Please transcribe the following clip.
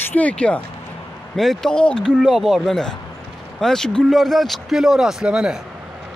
Uchta ekan. Mana yerda oq gullar bor mana. Mana shu gullardan chiqib kelaverasizlar mana.